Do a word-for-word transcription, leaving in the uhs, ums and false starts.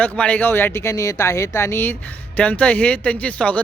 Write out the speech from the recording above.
माळेगाव या ठिकाणी येत आहेत आणि त्यांचं हे त्यांचे स्वागत.